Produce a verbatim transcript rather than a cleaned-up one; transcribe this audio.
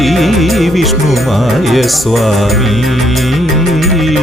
Vishnumaya Swami.